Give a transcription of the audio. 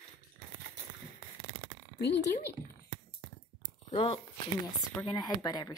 What are you doing? Oh, goodness. We're gonna headbutt every